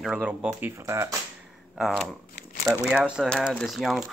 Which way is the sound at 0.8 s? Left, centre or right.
Right.